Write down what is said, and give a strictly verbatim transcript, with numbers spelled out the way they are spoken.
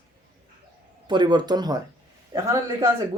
পরিবর্তন হয়। এখানে লেখা আছে।